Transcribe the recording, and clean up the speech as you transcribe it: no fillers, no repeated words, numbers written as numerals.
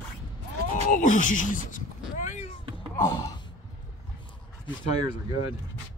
Oh, Jesus Christ. Oh. These tires are good.